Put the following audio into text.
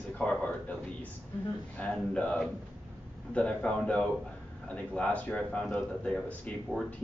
Of Carhartt at least. And then I found out, I think last year I found out that they have a skateboard team.